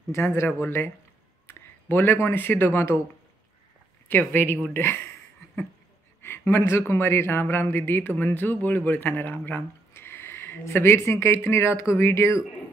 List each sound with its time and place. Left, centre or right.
0.5 s speech: left
4.1 s speech: left
6.2 s speech: left